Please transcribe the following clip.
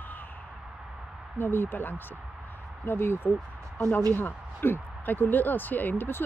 Når vi er i balance, når vi er i ro, og når vi har reguleret os herinde. Det betyder